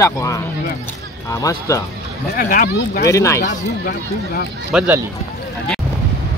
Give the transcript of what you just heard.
टाकू. हा हा, मस्त. Very nice. बस झाली.